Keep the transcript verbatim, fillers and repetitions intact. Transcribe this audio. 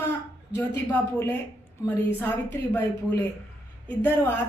జ్యోతిబా పూలే మరి సావిత్రిబాయి పూలే ఇద్దరు.